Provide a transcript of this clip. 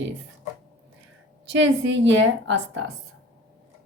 Ce zi e astăzi?